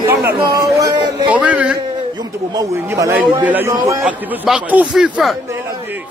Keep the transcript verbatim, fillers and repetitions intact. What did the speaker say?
Obini. Yo moto boma Wenge balai libela, yo moto active. Bakufi fin.